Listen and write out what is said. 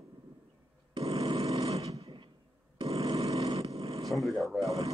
Somebody got rallied.